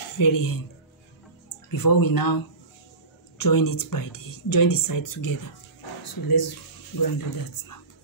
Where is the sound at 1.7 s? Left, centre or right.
Left.